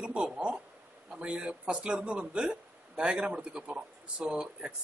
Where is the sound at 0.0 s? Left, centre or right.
Centre.